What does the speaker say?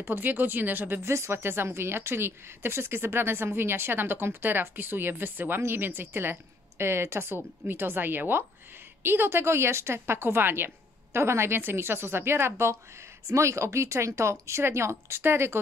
Po 2 godziny, żeby wysłać te zamówienia, czyli te wszystkie zebrane zamówienia, siadam do komputera, wpisuję, wysyłam. Mniej więcej tyle czasu mi to zajęło. I do tego jeszcze pakowanie. To chyba najwięcej mi czasu zabiera, bo z moich obliczeń to średnio 4